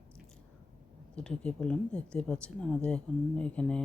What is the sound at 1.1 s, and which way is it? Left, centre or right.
Speech, centre.